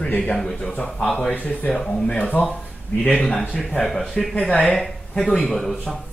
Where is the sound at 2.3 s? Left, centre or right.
Left.